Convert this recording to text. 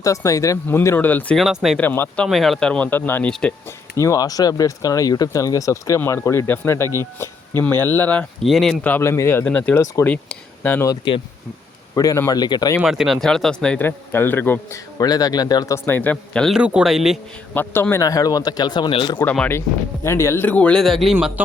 ಸ್ನೇಹಿತರೆ, ಮುಂದಿನ ವಿಡಿಯೋದಲ್ಲಿ ಸಿಗೋಣ ಸ್ನೇಹಿತರೆ. ಮತ್ತೊಮ್ಮೆ ಹೇಳ್ತಾ ಇರುವಂಥದ್ದು ನಾನು ಇಷ್ಟೇ, ನೀವು ಆಶ್ರಯ ಅಪ್ಡೇಟ್ಸ್ ಕನ್ನಡ ಯೂಟ್ಯೂಬ್ ಚಾನಲ್ಗೆ ಸಬ್ಸ್ಕ್ರೈಬ್ ಮಾಡ್ಕೊಳ್ಳಿ. ಡೆಫಿನೆಟಾಗಿ ನಿಮ್ಮ ಎಲ್ಲರ ಏನೇನು ಪ್ರಾಬ್ಲಮ್ ಇದೆ ಅದನ್ನು ತಿಳಿಸ್ಕೊಡಿ, ನಾನು ಅದಕ್ಕೆ ವಿಡಿಯೋನ ಮಾಡಲಿಕ್ಕೆ ಟ್ರೈ ಮಾಡ್ತೀನಿ ಅಂತ ಹೇಳ್ತಾ ಸ್ನೇಹಿತರೆ, ಎಲ್ರಿಗೂ ಒಳ್ಳೇದಾಗಲಿ ಅಂತ ಹೇಳ್ತಾ ಸ್ನೇಹಿತರೆ, ಎಲ್ಲರೂ ಕೂಡ ಇಲ್ಲಿ ಮತ್ತೊಮ್ಮೆ ನಾನು ಹೇಳುವಂಥ ಕೆಲಸವನ್ನು ಎಲ್ಲರೂ ಕೂಡ ಮಾಡಿ. ಆ್ಯಂಡ್ ಎಲ್ರಿಗೂ ಒಳ್ಳೇದಾಗಲಿ. ಮತ್ತೊಮ್ಮೆ.